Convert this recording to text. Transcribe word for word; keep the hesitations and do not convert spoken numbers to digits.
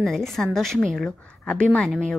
സന്തോഷമേയുള്ളൂ, അഭിമാനമേയുള്ളൂ.